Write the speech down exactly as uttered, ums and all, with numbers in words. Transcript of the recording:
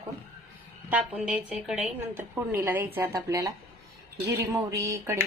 तापून द्यायचं आहे कढई, नंतर फोडणीला द्यायचं आता आपल्याला जिरी, मोहरी, कढी.